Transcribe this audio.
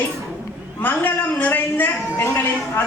மங்களம் நிறைந்த எங்களின்.